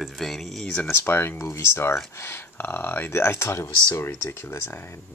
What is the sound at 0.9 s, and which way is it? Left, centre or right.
Speech, left.